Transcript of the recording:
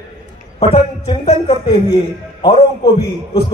पठन चिंतन करते हुए औरों को भी उसको।